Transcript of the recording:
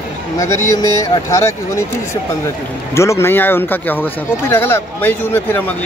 नगरीय में 18 की होनी थी, जिसमें 15 की होनी। जो लोग नहीं आए उनका क्या होगा सर? वो फिर अगला मई जून में फिर हम अगली।